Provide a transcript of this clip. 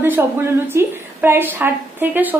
সবগুলো লুচি প্রায় 60 থেকে